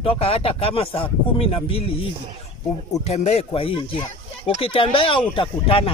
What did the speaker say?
Toka hata kama saa 12 hivi utembee kwa hii njia, ukitembea utakutana.